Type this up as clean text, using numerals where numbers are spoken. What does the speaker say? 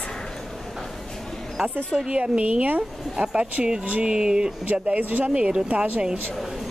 Assessoria minha a partir de dia 10 de janeiro, tá, gente?